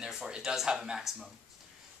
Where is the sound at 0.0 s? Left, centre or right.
Centre.